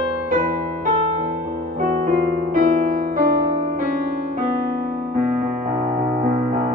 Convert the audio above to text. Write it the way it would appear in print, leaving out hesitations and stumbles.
(no speech)